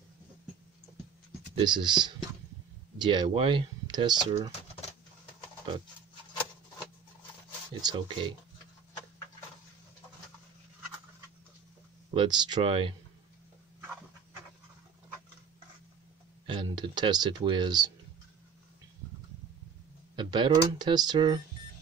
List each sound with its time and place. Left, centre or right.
1.5 s speech: centre
7.8 s speech: centre
12.1 s speech: centre
16.4 s speech: centre
20.2 s speech: centre